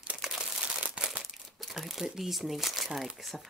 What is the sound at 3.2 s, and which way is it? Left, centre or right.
Speech, centre.